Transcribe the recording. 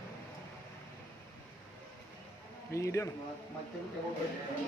Video ആണ്. മറ്റേ.